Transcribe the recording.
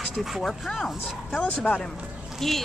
64 pounds. Tell us about him. He